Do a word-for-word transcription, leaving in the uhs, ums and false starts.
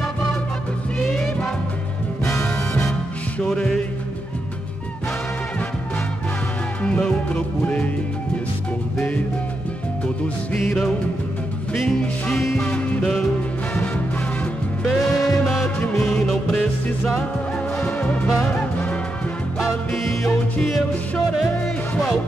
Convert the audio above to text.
A volta por cima. Chorei, não procurei esconder, todos viram, fingiram. Pena de mim não precisava. Ali onde eu chorei, qual